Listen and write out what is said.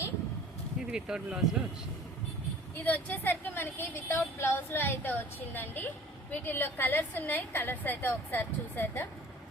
ఇది వితౌట్ బ్లౌజ్లో వచ్చింది. ఇది వచ్చేసరికి మనకి వితౌట్ బ్లౌజ్ లో అయితే వచ్చిందండి. వీటిల్లో కలర్స్ ఉన్నాయి. కలర్స్ అయితే ఒకసారి చూసేద్దాం.